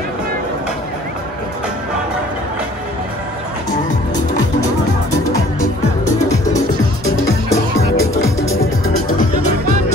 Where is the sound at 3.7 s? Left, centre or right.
Left.